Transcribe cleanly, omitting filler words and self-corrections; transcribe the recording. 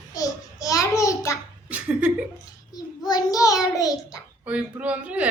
ಎರಡು ಇಷ್ಟ, ಇಬ್ಬರನ್ನೇ ಎರಡು ಇಷ್ಟ. ಇಬ್ರು ಅಂದರೆ.